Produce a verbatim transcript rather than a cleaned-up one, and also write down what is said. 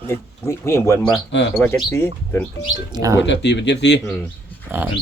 ผู้หญิงบวนมา เออ แต่ว่าเจ็ดสี่ส่วน โอ้จะตีเป็นเจ็ดสี่ อืม อ่า